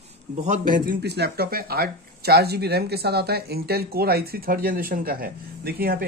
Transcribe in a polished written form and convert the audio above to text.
बहुत बेहतरीन piece laptop है, 4 GB RAM के साथ आता है, Intel Core i3 third generation का है। देखिए यहाँ पे।